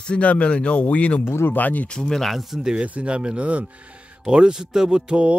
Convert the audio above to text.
쓰냐면은요, 오이는 물을 많이 주면 안 쓴데 왜 쓰냐면은 어렸을 때부터.